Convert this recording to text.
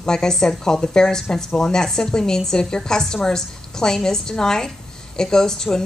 Like I said, called the fairness principle, and that simply means that if your customer's claim is denied, it goes to a